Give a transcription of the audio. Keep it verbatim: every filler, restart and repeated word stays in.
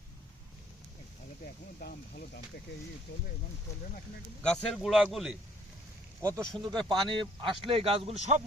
ভালো তো এখনো দাম, ভালো দাম থেকে এই তোলে এবং তোলে না কেন এগুলো? গাছের গোড়াগুলি কত সুন্দর করে পানি আসলে এই গাছগুলি সব।